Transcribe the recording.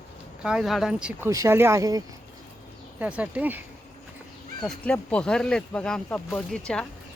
काय झाडांची खुशाली आहे, त्यासाठी कसले बहरलेत बघा आमचा बगीचा.